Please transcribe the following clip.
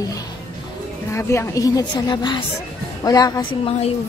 Grabe ang init sa labas. Wala kasing mga